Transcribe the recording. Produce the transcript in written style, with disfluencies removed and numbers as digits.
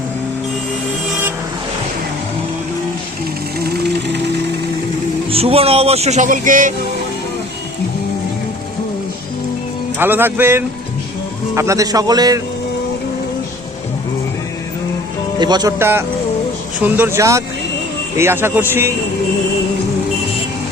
শুভ নববর্ষ সকলকে, ভালো থাকবেন। আপনাদের সকলের এই বছরটা সুন্দর যাক এই আশা করছি।